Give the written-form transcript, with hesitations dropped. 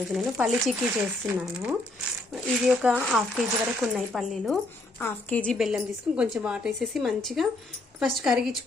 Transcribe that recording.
నేను పల్లి చిక్కీ చేస్తున్నాను. ఇది ఒక హాఫ్ కేజీ వరకు ఉన్నాయి పల్లీలు. హాఫ్ కేజీ బెల్లం తీసుకుని కొంచెం వాటర్ వేసేసి మంచిగా ఫస్ట్ కరిగించుకో.